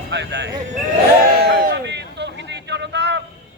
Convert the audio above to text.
দেয়। জনতা।